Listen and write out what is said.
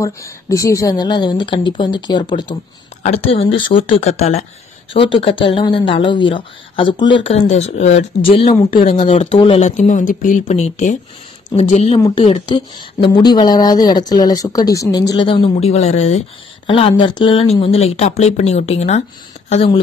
ஒரு டிசீஸாக இருந்தாலும் அதை வந்து கண்டிப்பாக வந்து கியூர் படுத்தும். அடுத்தது வந்து சோத்து கத்தாழை. சோத்து கத்தாழைனா வந்து இந்த அலோவேரா, அதுக்குள்ளே இருக்கிற அந்த ஜெல்லை மட்டும் எடுங்க. அதோட தோல் எல்லாத்தையுமே வந்து பீல் பண்ணிட்டு இந்த ஜெல்லை மட்டும் எடுத்து இந்த முடி வளராத இடத்துல சுக்கட்டி நெஞ்சில் தான் வந்து முடி வளராது, அதனால் அந்த இடத்துலலாம் நீங்கள் வந்து லைட்டாக அப்ளை பண்ணி விட்டீங்கன்னா அது உங்களுக்கு.